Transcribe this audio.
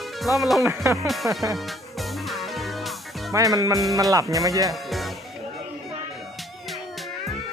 ล่อมันลงน้ำ ไม่มันหลับไงเมื่อกี้